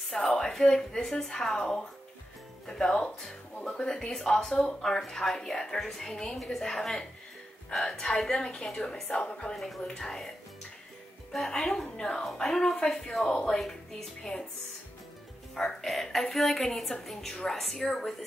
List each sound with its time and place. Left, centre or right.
0.0 s a sound: centre
0.3 s speech: centre
11.3 s speech: centre
15.5 s speech: centre